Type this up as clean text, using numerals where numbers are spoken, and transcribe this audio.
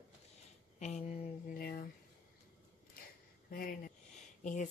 And வேறு என்ன, இது.